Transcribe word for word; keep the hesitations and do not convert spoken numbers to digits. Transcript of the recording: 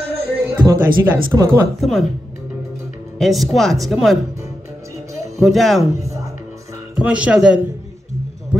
Come on, guys, you got this. Come on, come on, come on. And squats. Come on. Go down. Come on, Sheldon.